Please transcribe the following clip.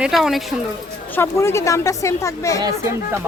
এটা অনেক সুন্দর। সবগুলো কি দামটা সেম থাকবে? হ্যাঁ, সেম দাম।